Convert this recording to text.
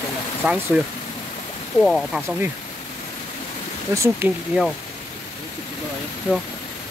山水啊！哇，爬上去，那树根根哦，对哦。